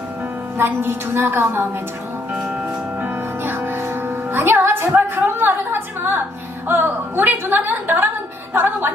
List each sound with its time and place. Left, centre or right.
0.5 s a woman's voice: right
3.0 s music: right
6.7 s a woman's voice: right